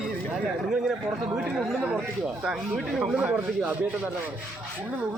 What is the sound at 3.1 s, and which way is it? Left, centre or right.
Speech, right.